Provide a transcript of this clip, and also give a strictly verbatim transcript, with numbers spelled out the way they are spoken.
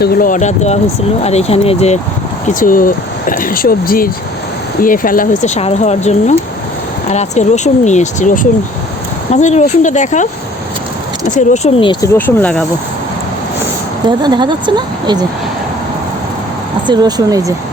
এগুলো অর্ডার দেওয়া হয়েছিল। আর এখানে যে কিছু সবজির ইয়ে ফেলা হয়েছে সার হওয়ার জন্য। আর আজকে রসুন নিয়ে এসেছি, রসুন আজকে রসুনটা দেখাও। আজকে রসুন নিয়ে এসেছি, রসুন লাগাবো। দেখা দেখা যাচ্ছে না? এই যে আজকে রসুন, এই যে।